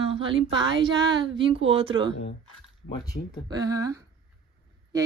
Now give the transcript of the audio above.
Não, só limpar e já vim com o outro. É. Uma tinta. Aham. E aí?